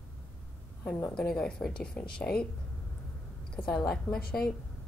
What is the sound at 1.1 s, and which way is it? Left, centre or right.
Speech, centre.